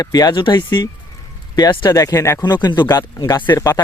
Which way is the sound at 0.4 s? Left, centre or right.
Left.